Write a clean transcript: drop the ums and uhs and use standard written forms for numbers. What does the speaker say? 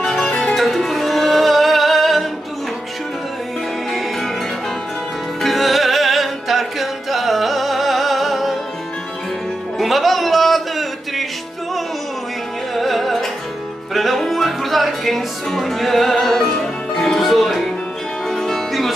Tanto pranto que chorei. Cantar, cantar uma balada tristonha, para não acordar quem sonha. Ilusões,